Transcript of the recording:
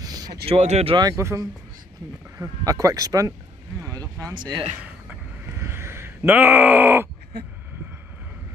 Do you want to do a drag with him? A quick sprint? No, I don't fancy it. No!